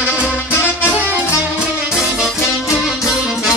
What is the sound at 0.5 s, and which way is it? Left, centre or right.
Music, left.